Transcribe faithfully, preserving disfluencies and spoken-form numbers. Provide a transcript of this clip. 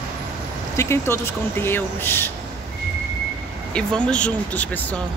Fiquem todos com Deus. E vamos juntos, pessoal.